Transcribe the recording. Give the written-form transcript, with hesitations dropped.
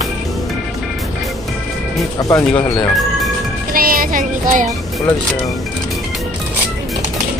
응, 아빠는 이거 살래요. 그래요, 전 이거요. 골라주세요.